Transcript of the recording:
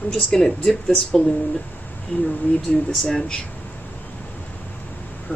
I'm just going to dip this balloon and redo this edge.